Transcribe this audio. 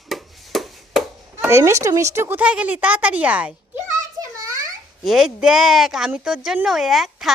এই মিষ্টু, মিষ্টু কোথায় গেলি? তাড়াতাড়ি আয়। কি হয়েছে মা? এই দেখ, আমি তোর জন্য এক।